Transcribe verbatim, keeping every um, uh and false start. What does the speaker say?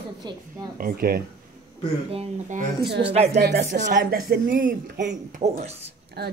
To fix that. Okay. Then the bathtub This was like that. That's the time. That's the name paint post. Uh,